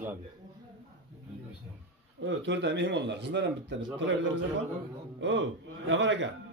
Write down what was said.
O, to'rtta mehmonlar, sizlar ham bitta bitta turaverlar. O, Jafar aka.